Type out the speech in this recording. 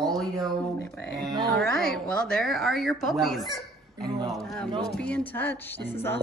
Anyway, all right. Well, there are your puppies. We'll be in touch. This is awesome.